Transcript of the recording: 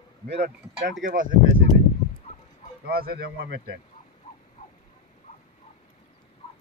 मेरा टेंट के वास्ते पैसे नहीं, कहाँ से लाऊंगा मैं टेंट?